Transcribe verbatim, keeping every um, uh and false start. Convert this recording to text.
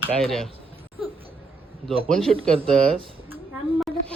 काय रे, झोपून शूट करतस?